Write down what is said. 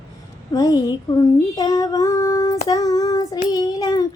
వైకుంఠవాస.